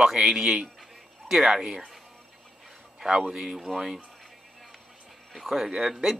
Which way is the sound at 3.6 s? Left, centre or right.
Centre.